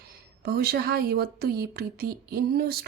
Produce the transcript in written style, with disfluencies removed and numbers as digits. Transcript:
ಬಹುಶಃ ಇವತ್ತು ಈ ಪ್ರೀತಿ ಇನ್ನೂ.